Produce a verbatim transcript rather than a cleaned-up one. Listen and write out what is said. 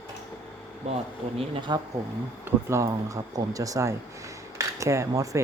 บอร์ดตัวนี้นะครับผมทดลองครับผมจะใส่ แค่ MOSFET.